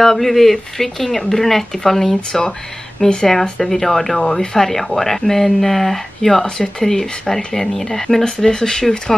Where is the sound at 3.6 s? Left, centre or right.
Centre.